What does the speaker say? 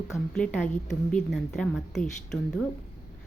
ಕಂಪ್ಲೀಟಾಗಿ ತುಂಬಿದ ನಂತರ ಮತ್ತೆ ಇಷ್ಟೊಂದು.